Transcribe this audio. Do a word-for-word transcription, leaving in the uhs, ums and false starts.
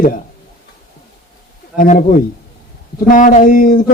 അങ്ങനെ പോയി. ഇപ്പൊ നാട ഈ.